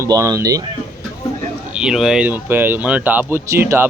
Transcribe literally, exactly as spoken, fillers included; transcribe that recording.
బాగానే ఉంది. ఇరవై ఐదు ముప్పై ఐదు మన టాప్ వచ్చి టాప్.